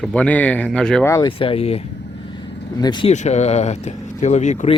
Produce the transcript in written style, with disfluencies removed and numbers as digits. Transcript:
Щоб вони наживалися і не всі ж тилові.